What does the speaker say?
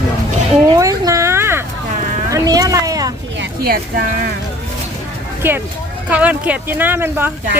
อุ้ยนะ อันนี้อะไรอ่ะ เขียดจ้า เขียดเขาเอิ้นเขียดจีน่ามันบ่ จ้า